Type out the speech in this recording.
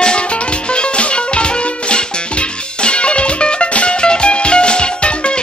(no speech)